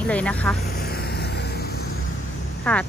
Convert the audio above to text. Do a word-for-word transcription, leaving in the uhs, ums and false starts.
เลยนะคะ ค่ะ